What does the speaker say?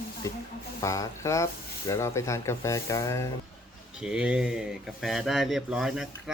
ปิดฝาครับ เดี๋ยวเราไปทานกาแฟกัน โอเค กาแฟได้เรียบร้อยนะครั